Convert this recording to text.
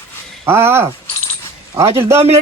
હા હા હા, ચાલ 10 મિનિટ.